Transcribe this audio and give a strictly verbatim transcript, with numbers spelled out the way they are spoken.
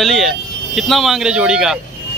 चलिए, कितना मांग रहे जोड़ी का?